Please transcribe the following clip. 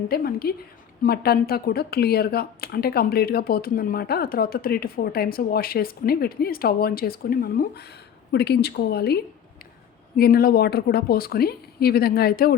అంటే మనకి మట్టి అంతా కూడా క్లియర్గా అంటే కంప్లీట్గా పోతుందన్నమాట. ఆ తర్వాత 3 to 4 times wash చేసుకుని వీటిని స్టవ్ ఆన్ చేసుకుని మనము ఉడికించుకోవాలి. గిన్నెలో వాటర్ కూడా పోసుకొని ఈ విధంగా అయితే.